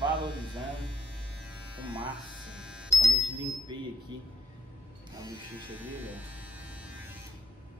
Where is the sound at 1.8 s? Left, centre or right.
Centre.